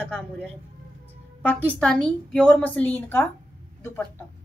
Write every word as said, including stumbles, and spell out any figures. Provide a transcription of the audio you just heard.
काम हो रहा है। पाकिस्तानी प्योर मसलिन का दुपट्टा।